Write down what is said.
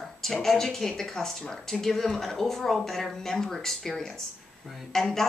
To educate the customer, to give them an overall better member experience. Right. And